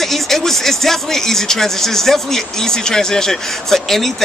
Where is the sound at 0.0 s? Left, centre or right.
Centre.